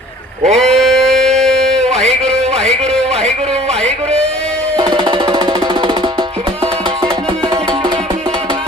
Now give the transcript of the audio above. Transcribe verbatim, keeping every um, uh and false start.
O Waheguru Waheguru Waheguru Waheguru.